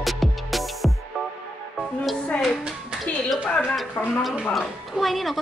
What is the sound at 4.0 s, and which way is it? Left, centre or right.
Speech, left.